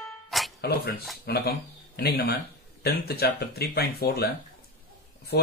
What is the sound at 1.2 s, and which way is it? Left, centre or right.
Speech, left.